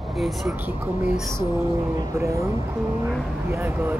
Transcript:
Esse aqui começou branco e agora